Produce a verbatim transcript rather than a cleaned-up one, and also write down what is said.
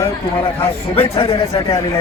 तुम्हाला खास शुभेच्छा देण्यासाठी आलेले.